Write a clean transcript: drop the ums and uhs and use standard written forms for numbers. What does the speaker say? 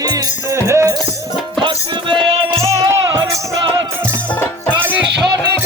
দেহে থাকবে আমার প্রাণ, তার সনে।